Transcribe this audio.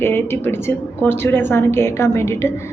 കയറ്റി പിടിച്ച് കുറച്ചുകൂടി ആ സാധനം കേൾക്കാൻ വേണ്ടിയിട്ട്.